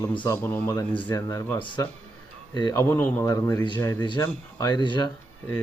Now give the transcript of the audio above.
Kanalımıza abone olmadan izleyenler varsa abone olmalarını rica edeceğim. Ayrıca